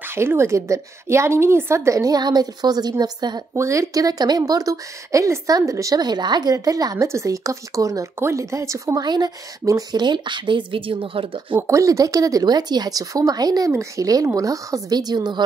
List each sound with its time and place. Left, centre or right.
0.1 s a woman's voice: right
3.5 s speech: right
6.0 s speech: right
7.1 s a woman's voice: right
9.0 s a woman's voice: right
9.7 s speech: right
10.0 s a woman's voice: right
11.6 s speech: right
13.7 s a woman's voice: right